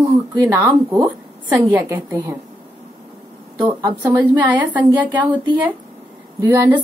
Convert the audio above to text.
के नाम को संज्ञा कहते हैं। तो अब समझ में आया संज्ञा क्या होती है? Do you understand?